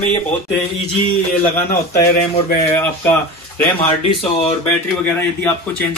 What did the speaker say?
ये बहुत इजी लगाना होता है रैम और आपका RAM, hard disk और बैटरी वगैरह यदि आपको चेंज।